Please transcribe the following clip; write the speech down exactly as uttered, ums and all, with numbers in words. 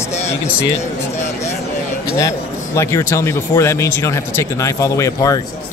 You can see it. And that, like you were telling me before, that means you don't have to take the knife all the way apart.